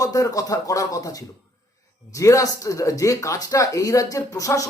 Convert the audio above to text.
কথা করার কথা ছিল, যে কাজটা এই রাজ্যের প্রশাসন।